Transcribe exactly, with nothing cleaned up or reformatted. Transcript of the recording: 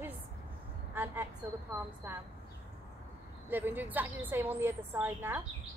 And exhale the palms down. We're going to do exactly the same on the other side now.